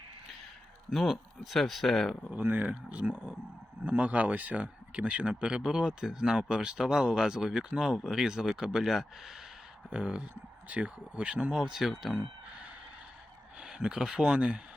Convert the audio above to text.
Ну, це все вони намагалися якимось чином перебороти. Знову переставали, лазили в вікно, різали кабеля цих гучномовців, там, мікрофони.